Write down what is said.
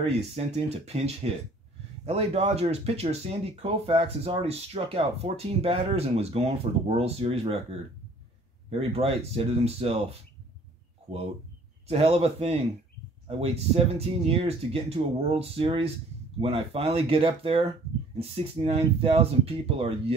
Is sent in to pinch hit. LA Dodgers pitcher Sandy Koufax has already struck out 14 batters and was going for the World Series record. Harry Bright said it himself, quote, "It's a hell of a thing. I wait 17 years to get into a World Series. When I finally get up there and 69,000 people are